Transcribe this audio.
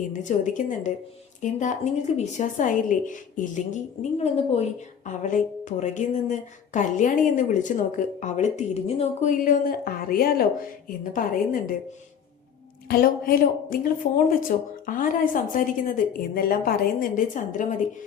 എന്ന് ചോദിക്കുന്നുണ്ട്. എന്താ നിങ്ങൾക്ക് വിശ്വാസമായില്ലേ? ഇല്ലെങ്കിൽ നിങ്ങളൊന്ന് പോയി അവളെ പുറകിൽ നിന്ന് കല്യാണി എന്ന് വിളിച്ചു നോക്ക്, അവള് തിരിഞ്ഞു നോക്കൂ ഇല്ലോ എന്ന് അറിയാലോ എന്ന് പറയുന്നുണ്ട്. ഹലോ ഹലോ, നിങ്ങൾ ഫോൺ വെച്ചോ, ആരായി സംസാരിക്കുന്നത് എന്നെല്ലാം പറയുന്നുണ്ട് ചന്ദ്രമതി.